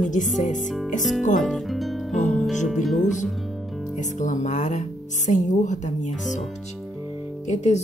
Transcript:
Me dissesse, escolhe, ó jubiloso, exclamara, Senhor da minha sorte, que